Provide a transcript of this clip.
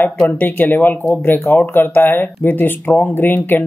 520 के लेवल को ब्रेकआउट करता है with strong green.